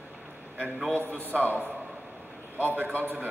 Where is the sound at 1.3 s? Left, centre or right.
Right.